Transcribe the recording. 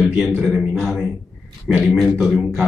El vientre de mi nave, me alimento de un